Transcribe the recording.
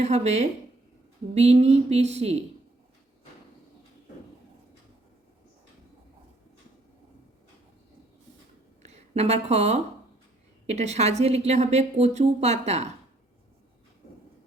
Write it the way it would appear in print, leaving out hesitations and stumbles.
হবে বিনি পিসি। নাম্বার খ, এটা সাজিয়ে লিখলে হবে কচু পাতা।